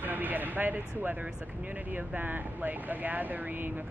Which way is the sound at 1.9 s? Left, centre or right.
Right.